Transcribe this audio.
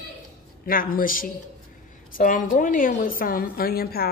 Not mushy. So I'm going in with some onion powder.